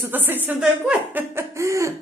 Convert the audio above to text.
Что-то совсем другое.